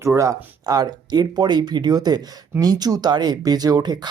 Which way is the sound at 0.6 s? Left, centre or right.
Right.